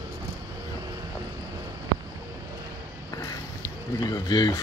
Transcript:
Give you a view.